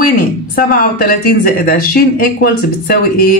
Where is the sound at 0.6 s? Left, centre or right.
Left.